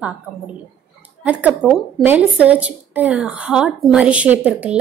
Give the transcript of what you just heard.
பார்க்க முடியும். அதுக்கப்புறம் மேலே சர்ச் ஹார்ட் மாதிரி ஷேப் இருக்குல்ல.